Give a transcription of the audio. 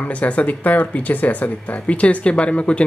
सामने से ऐसा दिखता है और पीछे से ऐसा दिखता है। पीछे इसके बारे में कुछ।